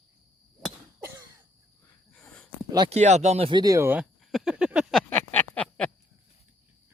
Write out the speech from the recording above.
Lucky I've done a video, huh?